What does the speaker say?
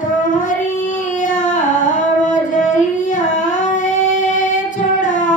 हरिया वजहिया। छोड़ा।